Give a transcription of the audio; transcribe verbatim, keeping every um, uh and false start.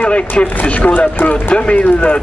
Équipe du Skoda Tour deux mille.